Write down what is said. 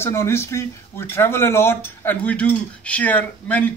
On history, we travel a lot and we do share many.